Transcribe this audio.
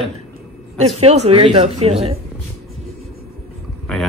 It feels weird though, feel it. Oh, yeah.